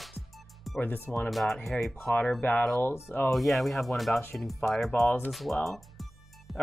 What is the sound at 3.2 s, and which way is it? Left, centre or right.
Speech, centre.